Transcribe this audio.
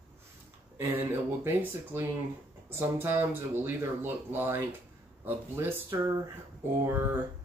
And it will basically, sometimes it will either look like a blister or